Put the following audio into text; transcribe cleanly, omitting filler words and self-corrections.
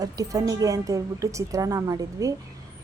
ಟಿಫನ್ನಿಗೆ ಅಂತ ಹೇಳ್ಬಿಟ್ಟು ಚಿತ್ರಾನ್ನ ಮಾಡಿದ್ವಿ.